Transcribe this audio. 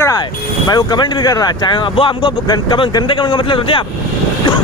रहा है भाई, वो कमेंट भी कर रहा है, चाहे वो हमको गंदे कमेंट का मतलब समझे आप।